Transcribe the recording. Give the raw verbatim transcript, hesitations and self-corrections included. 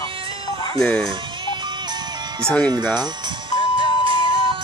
네, 이상입니다.